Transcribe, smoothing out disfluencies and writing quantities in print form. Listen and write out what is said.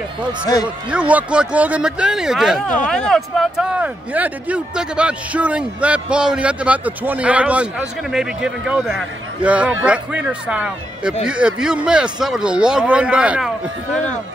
Hey, you look like Logan McNaney again. I know, it's about time. Yeah, did you think about shooting that ball when you got to about the 20-yard line? I was going to maybe give and go there. Yeah. A little Brett Queener style. If you missed, that was a long run back. I know.